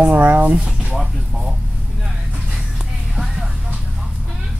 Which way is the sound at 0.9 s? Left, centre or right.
Centre.